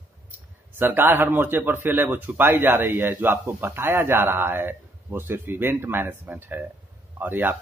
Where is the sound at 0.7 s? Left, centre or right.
Right.